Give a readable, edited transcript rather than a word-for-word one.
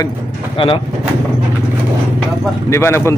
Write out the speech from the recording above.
Ano? Di ba nagpunta?